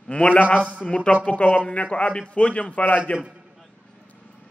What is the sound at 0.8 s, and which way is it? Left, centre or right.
A man's voice, left.